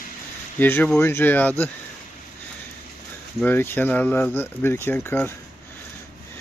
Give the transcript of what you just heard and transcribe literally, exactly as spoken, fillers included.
Gece boyunca yağdı. Böyle kenarlarda biriken kar.